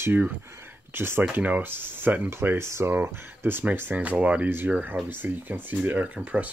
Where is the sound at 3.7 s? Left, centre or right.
Right.